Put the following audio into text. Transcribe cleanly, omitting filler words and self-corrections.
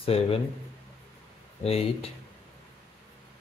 7 8।